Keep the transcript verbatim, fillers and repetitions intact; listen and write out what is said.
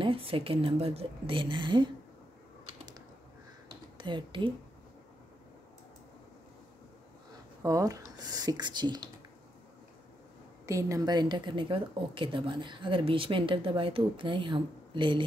Second number देना है thirty और सिक्सटी। तीन नंबर एंटर करने के बाद ओके दबाना है। अगर बीच में एंटर दबाए तो उतना ही हम ले लें।